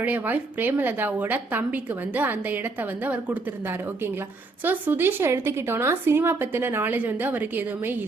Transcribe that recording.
Wife பிரேமலதாவோட தம்பிக்கு வந்து அந்த இடத்த வந்து அவர் கொடுத்திருந்தாரு. ஓகேங்களா? ஸோ சுதீஷ் எடுத்துக்கிட்டோம்னா சினிமா பத்தின நாலேஜ் வந்து அவருக்கு எதுவுமே